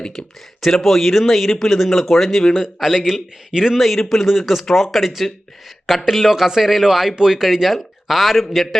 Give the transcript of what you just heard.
ചിലപ്പോൾ ഇരുന്ന ഇരിപ്പിൽ നിങ്ങൾ കുഴഞ്ഞു വീണ്, അല്ലെങ്കിൽ ഇരുന്ന ഇരിപ്പിൽ നിങ്ങൾക്ക് സ്ട്രോക്ക് അടിച്ച് കട്ടിലിലോ കസേരയിലോ ആയിപ്പോയി കഴിഞ്ഞാൽ ആരും ഞെട്ടേണ്ട.